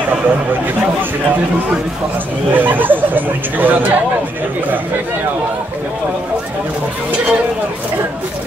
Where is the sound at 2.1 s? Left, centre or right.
Right.